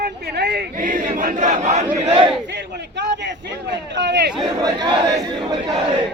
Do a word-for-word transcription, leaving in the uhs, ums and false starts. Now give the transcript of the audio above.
மாண்பினை நீதிமன்ற மாண்பினை சீர்குலைக்காதே, சீர்குலைக்காதே. சீர்குலைக்காதே, சீர்குலைக்காதே.